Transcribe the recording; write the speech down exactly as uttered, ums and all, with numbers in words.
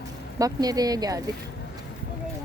Bak nereye geldik.